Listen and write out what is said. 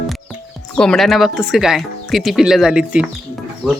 कोंबड्यांना बघतोस की काय, किती पिल्लं झालीत ती.